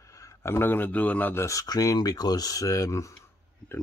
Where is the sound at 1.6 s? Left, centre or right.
Left.